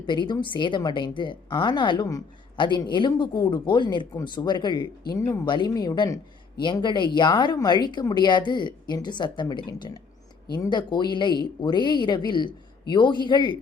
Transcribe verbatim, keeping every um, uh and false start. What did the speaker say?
பெரிதும் சேதமடைந்து, ஆனாலும் அதன் எலும்புக்கூடு போல் நிற்கும் சுவர்கள் இன்னும் வலிமையுடன் எங்களை யாரும் அழிக்க முடியாது என்று சத்தமிடுகின்றன. இந்த கோயிலை ஒரே இரவில் யோகிகள்.